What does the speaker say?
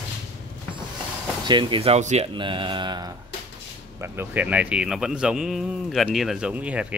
Trên cái giao diện bảng điều khiển này thì nó vẫn giống, gần như là giống như hệt cái.